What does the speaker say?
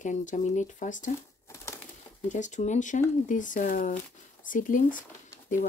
can germinate faster. And just to mention, these seedlings, they were